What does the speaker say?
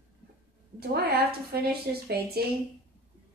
Do I have to finish this painting?